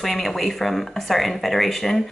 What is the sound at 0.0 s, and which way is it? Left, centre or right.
Speech, centre.